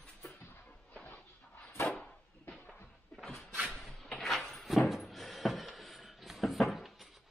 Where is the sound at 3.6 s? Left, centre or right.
Centre.